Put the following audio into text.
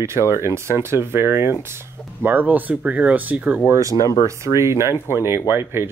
Retailer incentive variant. Marvel Superhero Secret Wars number 3, 9.8 white pages.